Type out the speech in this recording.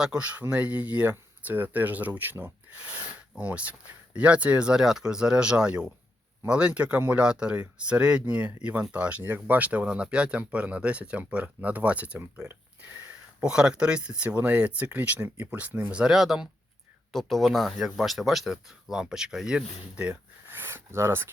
Також в неї є, це теж зручно. Ось. Я цією зарядкою заряджаю маленькі акумулятори, середні і вантажні. Як бачите, вона на 5 А, на 10 А, на 20 А. По характеристиці вона є циклічним і пульсним зарядом. Тобто вона, як бачите, от лампочка є, йде. Зараз.